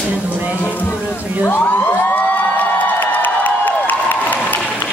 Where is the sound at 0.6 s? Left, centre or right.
Left.